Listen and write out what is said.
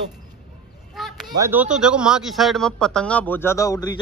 भाई दोस्तों देखो माँ की साइड में पतंगा बहुत ज्यादा उड़ रही है।